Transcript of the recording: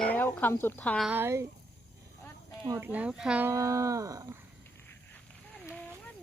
แล้วคำสุดท้าย หมดแล้วค่ะ